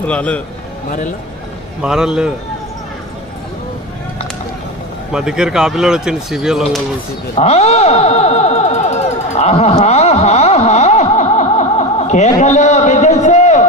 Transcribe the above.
రాలేదు. మారెల్లా? మారలేదు. మా దగ్గర కాపీలో వచ్చింది సిబిఎల్ ఒంగోలు. ఆహాహాహా. కేకలు, విజిల్స్.